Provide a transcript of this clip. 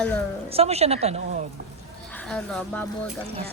Saan mo siya napanood? Ano, Bubble Gang yan.